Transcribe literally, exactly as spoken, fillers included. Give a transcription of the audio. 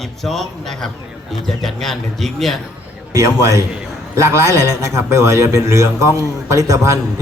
สิบสองนะครับที่จะจัดงานกันจริงเนี่ยเตรียมไว้หลากหลายเลยแหละนะครับ ไม่ว่าจะเป็นเรื่องของผลิตภัณฑ์